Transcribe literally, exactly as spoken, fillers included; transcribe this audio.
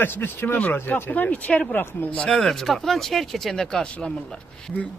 Bəs biz kimə müraciət edirik? Qapıdan içəri buraxmırlar. Heç qapıdan içəri keçəndə qarşılamırlar.